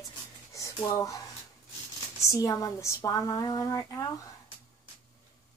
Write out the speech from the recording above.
Well, see, I'm on the spawn island right now.